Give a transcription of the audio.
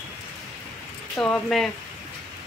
तो अब मैं।